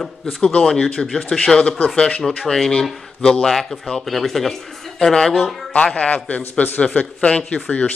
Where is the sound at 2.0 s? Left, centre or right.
Left.